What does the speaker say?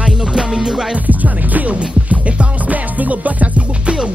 I ain't no dummy, you're right, he's trying to kill me. If I don't smash, little bust out, he will feel me.